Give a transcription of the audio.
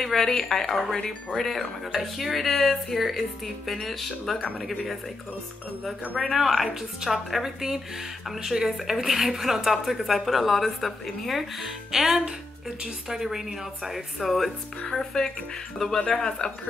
Ready. I already poured it. Oh my god. Here it is. Here is the finished look. I'm gonna give you guys a close look up right now. I just chopped everything. I'm gonna show you guys everything I put on top too, because I put a lot of stuff in here, and it just started raining outside, so it's perfect. The weather has a